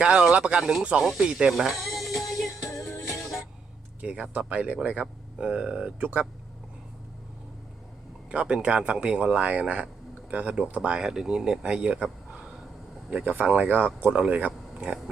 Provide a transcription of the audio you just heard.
การเรารับประกันถึง 2 ปีเต็มนะฮะ โอเคครับ ต่อไปเรียกว่าอะไรครับ JOOX ครับ ก็เป็นการฟังเพลงออนไลน์นะฮะ ก็สะดวกสบายฮะเดี๋ยวนี้เน็ตให้เยอะครับ อยากจะฟังอะไรก็กดเอาเลยครับนะฮะ